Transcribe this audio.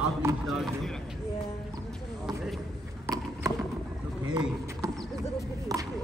Off leash dog. Yeah. Okay. His little kitty is cute.